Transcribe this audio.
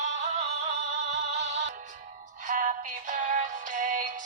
Happy birthday.